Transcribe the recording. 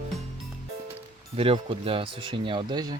Вірьовку для сушіння одежі.